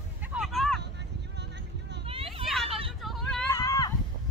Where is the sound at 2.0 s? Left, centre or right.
Right.